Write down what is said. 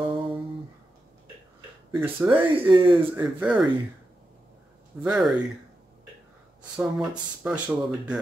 Because today is a very, very somewhat special of a day.